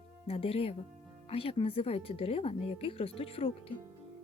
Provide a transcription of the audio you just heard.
На дерева. А як називаються дерева, на яких ростуть фрукти?